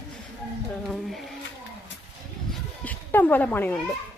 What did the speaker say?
ഇഷ്ടം പോലെ പണിയുണ്ട്.